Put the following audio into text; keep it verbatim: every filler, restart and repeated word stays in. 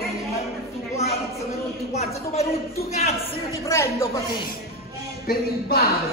Mi hai rotto cazzo, mi hai rotto cazzo, tu mi hai rotto cazzo, io ti prendo così. Per il bar.